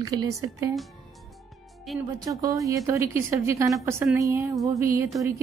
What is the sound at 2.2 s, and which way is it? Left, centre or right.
A woman's voice, centre.